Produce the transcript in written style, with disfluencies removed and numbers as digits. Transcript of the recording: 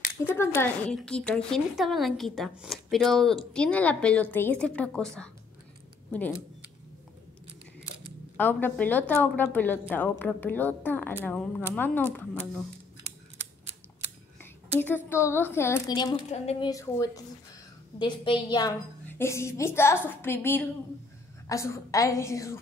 Esta blanquita, tiene esta blanquita, pero tiene la pelota y esta es otra cosa. Miren. A otra pelota, otra pelota, otra pelota, a la una mano, otra mano. Y esto es todo que les quería mostrar de mis juguetes de Space Jam. Les invito a suscribir.